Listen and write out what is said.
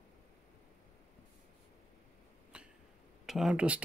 Time to